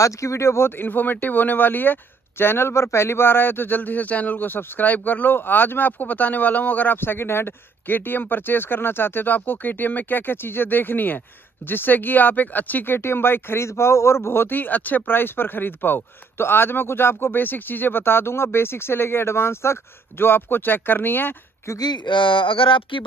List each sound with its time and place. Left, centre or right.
0.0 s speech: left
21.7 s speech: left